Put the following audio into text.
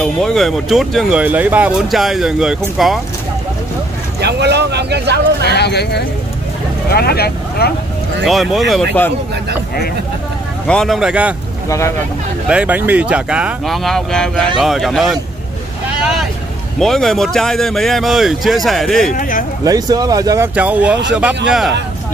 Mỗi người một chút chứ người lấy 3-4 chai rồi người không có. Rồi mỗi người một phần. Ngon không đại ca? Đây bánh mì chả cá. Ngon, ok ok. Rồi cảm ơn. Mỗi người một chai thôi mấy em ơi, chia sẻ đi. Lấy sữa vào cho các cháu uống, sữa bắp nhá.